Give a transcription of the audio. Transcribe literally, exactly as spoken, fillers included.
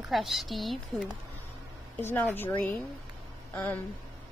Minecraft Steve, who is now Dream. Um.